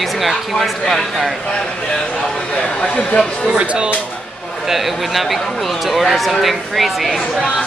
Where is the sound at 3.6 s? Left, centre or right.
Right.